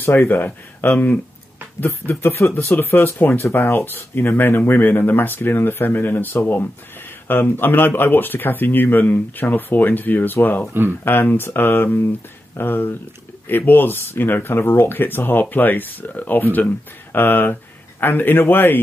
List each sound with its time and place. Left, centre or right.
0.0 s speech: left
1.8 s speech: left
10.7 s speech: right
11.1 s speech: left